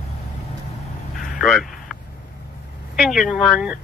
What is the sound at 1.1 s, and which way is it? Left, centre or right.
Vehicle, left.